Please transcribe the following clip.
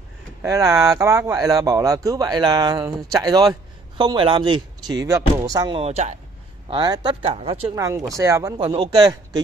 Thế là các bác vậy là bảo là cứ vậy là chạy thôi, không phải làm gì, chỉ việc đổ xăng rồi chạy. Đấy, tất cả các chức năng của xe vẫn còn ok. Kính.